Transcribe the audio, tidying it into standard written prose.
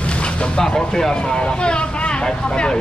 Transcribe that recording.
200块最后三个人，来，大哥。